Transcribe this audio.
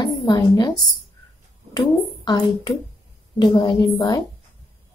Minus 2I2 divided by.